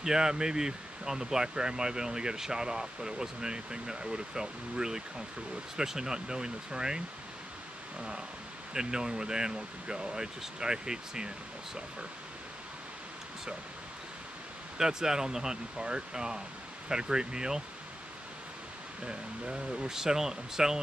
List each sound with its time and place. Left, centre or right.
0.0 s speech: centre
8.7 s speech: centre
14.8 s speech: centre
19.0 s speech: right